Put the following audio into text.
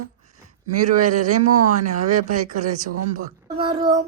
મીરુ array Remo અને હવે ભાઈ કરે છે હોમવર્ક. તમારું.